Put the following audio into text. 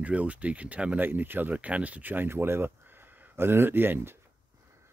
Drills, decontaminating each other, a canister change, whatever. And then at the end,